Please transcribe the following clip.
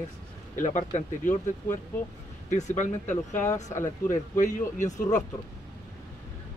En la parte anterior del cuerpo, principalmente alojadas a la altura del cuello y en su rostro.